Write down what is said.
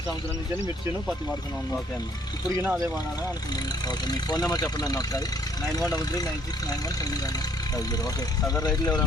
సంవత్సరం నుంచి మిర్చిను పత్తి వాడుతున్నాం అన్న. ఓకే అన్న. ఇప్పుడు అదే వాడాలని అనుకుంటున్నాను. ఓకే, మీ ఫోన్ నెంబర్ చెప్పండి అన్న ఒకసారి. 9133969150 అన్న. 50. ఓకే, సదర్ రైతులు ఎవరైనా.